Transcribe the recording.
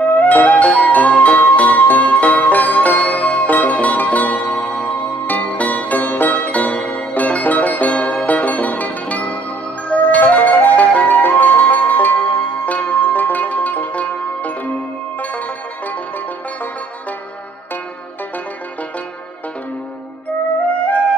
(no speech)